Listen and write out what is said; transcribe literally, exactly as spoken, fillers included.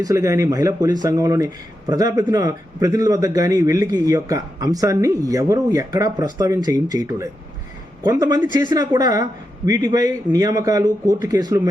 పోలీసులు కానీ, మహిళా పోలీస్ సంఘంలోని ప్రజాప్రతినిధుల ప్రతినిధుల వద్దకు కానీ వెళ్ళి ఈ యొక్క అంశాన్ని ఎవరు ఎక్కడా ప్రస్తావన చేయం చేయటం లేదు. కొంతమంది చేసినా కూడా వీటిపై నియామకాలు, కోర్టు కేసులు.